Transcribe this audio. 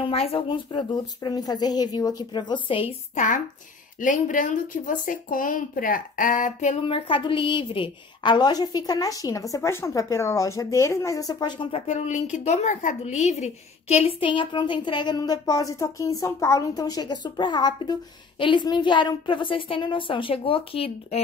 Mais alguns produtos pra me fazer review aqui pra vocês, tá? Lembrando que você compra pelo Mercado Livre. A loja fica na China. Você pode comprar pela loja deles, mas você pode comprar pelo link do Mercado Livre, que eles têm a pronta entrega no depósito aqui em São Paulo, então chega super rápido. Eles me enviaram, pra vocês terem noção, chegou aqui.